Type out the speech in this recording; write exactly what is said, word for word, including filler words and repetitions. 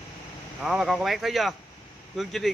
Đó, bà con cô bác thấy chưa? Gương chỉnh điện.